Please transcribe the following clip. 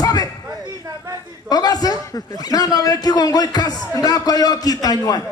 Okase? Nan awekyi kongoi Kass ngap koyokyi tanywan.